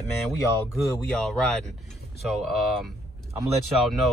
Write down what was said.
Man, we all good. We all riding. So I'm gonna let y'all know.